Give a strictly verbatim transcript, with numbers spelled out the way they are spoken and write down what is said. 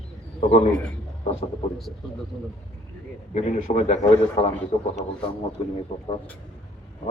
তখনই তার সাথে পরিচয়। বিভিন্ন সময় দেখা হইলে সালাম দিত, কথা বলতাম, মত বিনিময় করতাম।